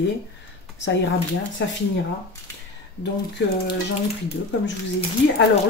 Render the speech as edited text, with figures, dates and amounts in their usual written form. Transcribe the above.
Ça ira bien, ça finira. Donc j'en ai pris deux, comme je vous ai dit. Alors